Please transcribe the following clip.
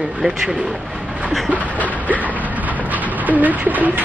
Literally. Literally.